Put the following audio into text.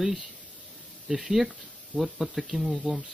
То есть эффект вот под таким углом.